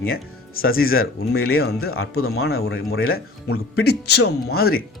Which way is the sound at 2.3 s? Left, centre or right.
Left.